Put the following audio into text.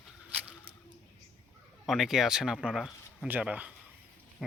অনেকে আছেন আপনারা যারা।